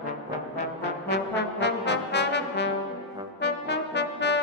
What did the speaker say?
(no speech)